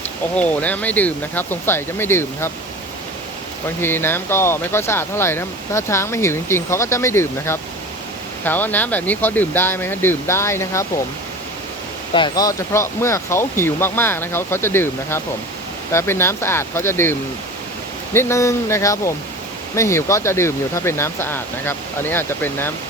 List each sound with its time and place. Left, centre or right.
0.3 s speech: centre
3.8 s speech: centre
12.1 s speech: centre